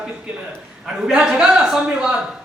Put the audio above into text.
केलं आणि उभ्या जगाला साम्यवाद.